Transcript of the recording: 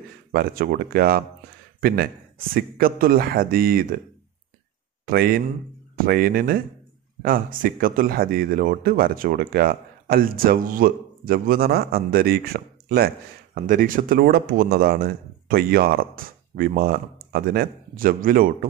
വരച്ചു കൊടുക്കുക. പിന്നെ സിക്കത്തുൽ ഹദീദ്, ട്രെയിനിന് സിക്കത്തുൽ ഹദീദിലോട്ട് വരച്ചു കൊടുക്കുക. അൽ ജവ്വ്, ജവ്വ് എന്ന് പറഞ്ഞാൽ അന്തരീക്ഷം അല്ലേ? അന്തരീക്ഷത്തിലൂടെ പോകുന്നതാണ് ത്വയ്യാറത്ത്, വിമാനം. അതിനെ ജവ്വിലോട്ടും.